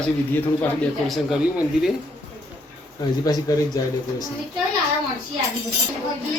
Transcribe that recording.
પાછું વિધિએ થોડું પાછું ડેકોરેશન કર્યું મંદિરે, હજી પાછી કરી જ જાય ડેકોરેશન.